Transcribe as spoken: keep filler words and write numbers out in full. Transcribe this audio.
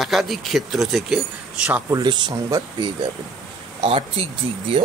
একাধিক ক্ষেত্র থেকে সাফল্যের সংবাদ পেয়ে যাবেন। আর্থিক দিক দিয়েও।